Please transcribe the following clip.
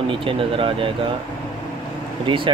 नीचे नज़र आ जाएगा रीसेट।